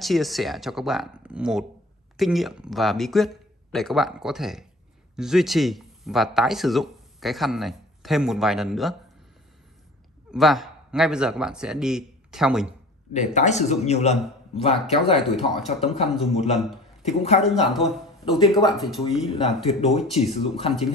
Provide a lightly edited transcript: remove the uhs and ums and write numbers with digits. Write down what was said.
Chia sẻ cho các bạn một kinh nghiệm và bí quyết để các bạn có thể duy trì và tái sử dụng cái khăn này thêm một vài lần nữa. Và ngay bây giờ các bạn sẽ đi theo mình để tái sử dụng nhiều lần và kéo dài tuổi thọ cho tấm khăn dùng một lần thì cũng khá đơn giản thôi. Đầu tiên các bạn phải chú ý là tuyệt đối chỉ sử dụng khăn chính.